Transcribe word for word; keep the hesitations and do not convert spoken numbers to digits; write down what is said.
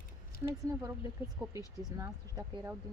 Spuneți-ne, vă rog, de câți copii știți dumneavoastră și dacă erau din